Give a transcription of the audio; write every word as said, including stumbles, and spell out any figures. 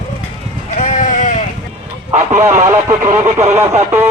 आपल्या मालाची खरेदी करण्यासाठी.